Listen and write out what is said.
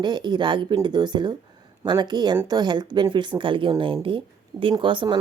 ఈ రాగిపిండి దోశలు మనకి ఎంతో హెల్త్ బెనిఫిట్స్ని కలిగి ఉన్నాయండి. దీనికోసం మనం